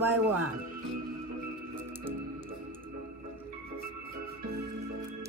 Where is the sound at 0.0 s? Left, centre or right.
Centre.